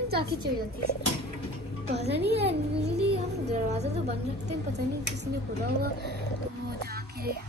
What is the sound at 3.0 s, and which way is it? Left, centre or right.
Music, centre.